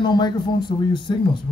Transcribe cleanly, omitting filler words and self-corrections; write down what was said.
No microphones, so we use signals.